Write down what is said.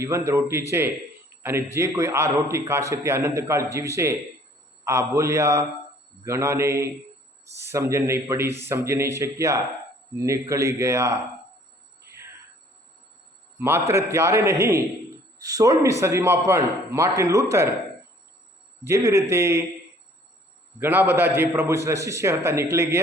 જીવંત રોટી છે અને જે કોઈ આ રોટી ખાશે તે અનંતકાળ જીવશે. આ બોલ્યા, ઘણાને સમજણ નહીં પડી, સમજી નહીં શક્યા, નીકળી ગયા. માત્ર ત્યારે નહીં, 16મી સદીમાં પણ માર્ટિન લુથર જેવી રીતે ઘણા બધા જે પ્રભુ શિષ્ય હતા નીકળી ગયા.